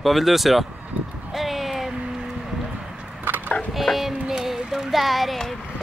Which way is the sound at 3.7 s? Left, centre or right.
Centre.